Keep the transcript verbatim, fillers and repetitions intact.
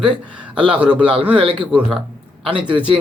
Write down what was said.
அல்லாஹ் ரபுல் ஆலமீன் விளக்கி கூறுகிறான். அனைத்து விஷயங்கள்.